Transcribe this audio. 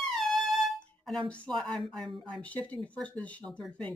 And I'm shifting to first position on third finger.